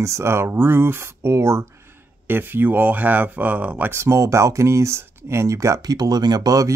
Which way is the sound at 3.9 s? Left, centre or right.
Right.